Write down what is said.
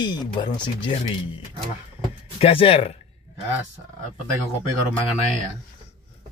Bareng si Jerry. Alah. Gaser. Gas, penting kopi karo mangan ae ya.